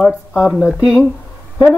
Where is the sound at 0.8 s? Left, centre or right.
Centre.